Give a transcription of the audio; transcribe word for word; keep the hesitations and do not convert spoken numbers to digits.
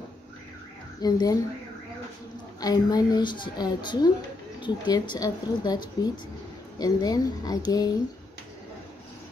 And then I managed uh, to to get uh, through that bit, and then again.